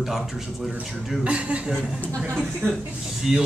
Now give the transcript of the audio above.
Doctors of literature do. Heal.